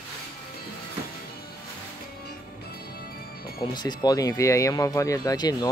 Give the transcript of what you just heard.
Então, como vocês podem ver aí, é uma variedade enorme.